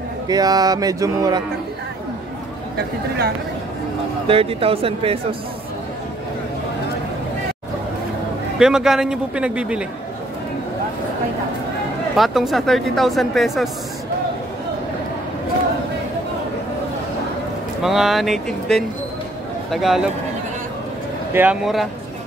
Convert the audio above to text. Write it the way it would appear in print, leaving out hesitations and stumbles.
Kaya medyo mura. 33 lang. 30,000 pesos. Kuya, magkano niyo po pinagbibili? Patong sa 30,000 pesos. Mga native din. Tagalog. Kaya mura.